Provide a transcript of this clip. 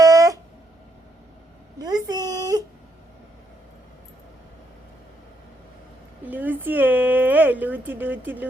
Lucy, ലൂസിയേ, ലൂച്ചി ലൂച്ചി.